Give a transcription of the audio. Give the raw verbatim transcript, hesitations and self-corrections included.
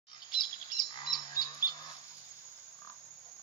(no speech)